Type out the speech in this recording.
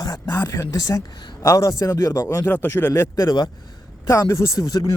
Avrat ne yapıyorsun desen avrat seni duyar bak. Ön tarafta şöyle ledleri var. Tam bir fısır fısır.